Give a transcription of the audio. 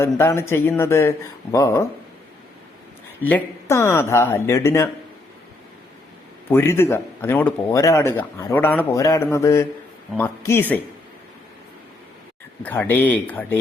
എന്താണ് ചെയ്യുന്നത്? ലക്താധ ലഡിന പൊരുതുക, അതിനോട് പോരാടുക. ആരോടാണ് പോരാടുന്നത്? മക്കീസെ. ഘടേ ഘടേ.